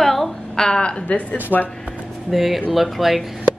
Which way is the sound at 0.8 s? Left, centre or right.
Left.